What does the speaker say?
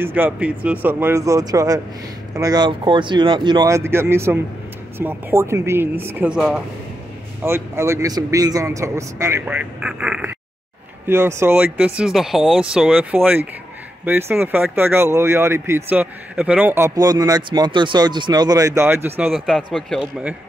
He's got pizza, so I might as well try it. And I got, of course, you know, I had to get me some pork and beans, because I like me some beans on toast. Anyway. Yeah, so like this is the haul. So if like, based on the fact that I got Lil Yachty pizza, if I don't upload in the next month or so, just know that I died. Just know that that's what killed me.